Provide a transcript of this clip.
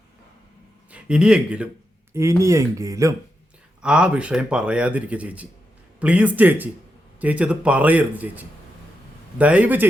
ഇനിയെങ്കിലും ആ വിഷയം പറയാതിരിക്കുക ചേച്ചി, പ്ലീസ് ചേച്ചി. ചേച്ചി അത് പറയരുത് ചേച്ചി, ദയവ്.